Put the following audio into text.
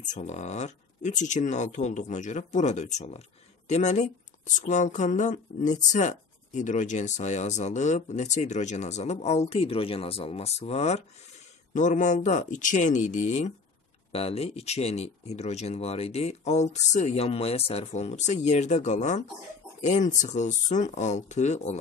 3 olar. 3 2-nin 6 olduğuna görə burada 3 olar. Deməli, sikloalkandan neçə hidrogen sayı azalıb, neçə hidrogen azalıb? 6 hidrogen azalması var. Normalda 2N idi. Bəli, 2N hidrogen var idi. 6-sı yanmaya sərf olunubsa, yerdə qalan N çıxılsın 6 olar.